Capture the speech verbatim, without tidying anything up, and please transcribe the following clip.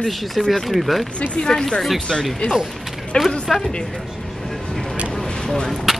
Did she say we have to be back? sixty-nine six thirty. Oh, it was a seventy.